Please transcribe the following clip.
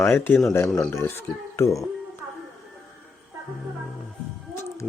1100 diamond ഉണ്ട് guys. കിട്ടുമോ?